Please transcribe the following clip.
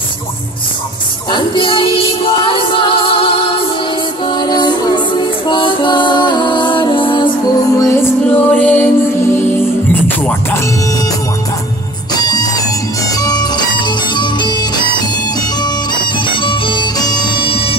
Tantearico armane para no pacaras como es Florentino. Michoacán, Michoacán.